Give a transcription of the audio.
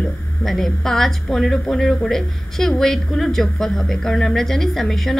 মানে 5, 15, 15 করে সেই ওয়েটগুলোর যোগফল হবে, কারণ আমরা জানি সামেশন।